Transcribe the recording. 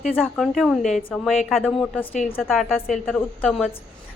ते झाकण ठेवून द्यायचं. मग एखादं मोठं स्टीलचं ताट असेल तर उत्तमच.